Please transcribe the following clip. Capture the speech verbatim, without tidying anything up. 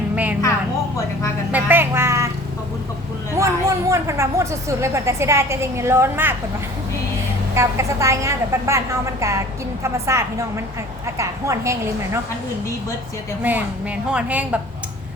แม่น ห้าโมงบ่จังพากันมา แม่แป้งว่า ขอบคุณขอบคุณเลย ม่วนม่วนม่วนเพิ่นว่าม่วนสุดๆเลยเพิ่นแต่เสียดายแต่จริงๆร้อนมากเพิ่นว่า แม่ กับกับสไตล์งานแบบบ้านๆเฮามันก็กินธรรมชาติพี่น้องมันอาอากาศร้อนแห้งเลยเหมือนเนาะ อันอื่นดีเบิดเสียแต่ แม่นแม่นร้อนแห้งแบบ